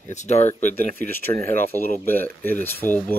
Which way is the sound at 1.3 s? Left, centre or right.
Centre.